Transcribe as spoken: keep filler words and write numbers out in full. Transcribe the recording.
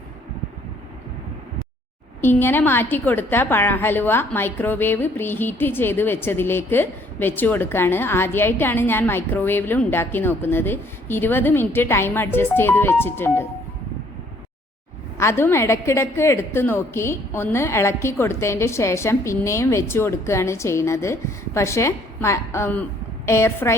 ഇങ്ങനെ മാറ്റി കൊടുത്ത പഴ ഹലുവ മൈക്രോവേവ് പ്രീഹീറ്റ് ചെയ്ത് വെച്ചതിലേക്ക് വെച്ച് കൊടുക്കുകയാണ്. ആദ്യമായിട്ടാണ് ഞാൻ മൈക്രോവേവിൽ ഉണ്ടാക്കി നോക്കുന്നത്. ഇരുപത് minute time adjust ചെയ്ത് വെച്ചിട്ടുണ്ട്. അതും ഇടയ്ക്കിടയ്ക്ക് എടുത്ത് നോക്കി ഒന്ന് ഇളക്കി കൊടുത്തതിന് ശേഷം പിന്നെയും വെച്ച് കൊടുക്കുകയാണ് ചെയ്യുന്നത്. പക്ഷേ എയർ ഫ്രൈ.